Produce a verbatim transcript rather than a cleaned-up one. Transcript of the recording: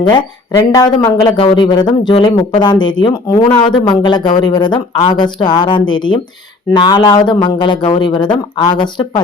ரெண்டாவது மங்கள கௌரி விரதம் ஜூலை முப்பதாம் தேதியும், மூணாவது மங்கள கௌரி விரதம் ஆகஸ்ட் ஆறாம் தேதியும், நாலாவது மங்கள கௌரி விரதம் ஆகஸ்ட்.